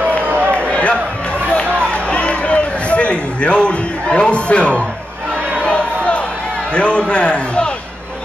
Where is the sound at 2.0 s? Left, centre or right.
Left.